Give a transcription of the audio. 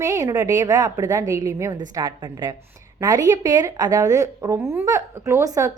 என்னோடய டேவை அப்படி தான் டெய்லியுமே வந்து ஸ்டார்ட் பண்ணுறேன். நிறைய பேர், அதாவது ரொம்ப க்ளோஸ்.